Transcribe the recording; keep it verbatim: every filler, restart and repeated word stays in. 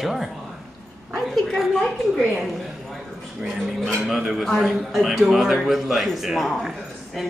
Sure. I think I'm liking Granny. Granny, my mother would I like, my mother would like that. his mom. And